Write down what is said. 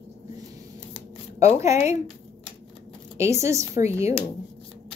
Okay. Aces for you.